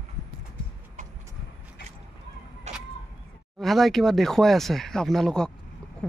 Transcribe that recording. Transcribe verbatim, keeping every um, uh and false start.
দাদাই কিবা দেখুৱাই আছে আপোনালোকক।